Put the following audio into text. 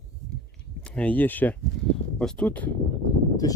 Є ще ось тут.